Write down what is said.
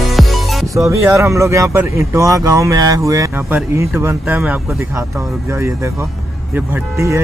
सो अभी यार हम लोग यहाँ पर इंटवा गांव में आए हुए हैं। यहाँ पर ईंट बनता है, मैं आपको दिखाता हूँ, रुक जाओ। ये देखो, ये भट्टी है।